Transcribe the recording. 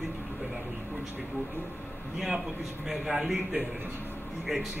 Του Παιδαγωγικού Ινστιτούτου, μία από τις μεγαλύτερες.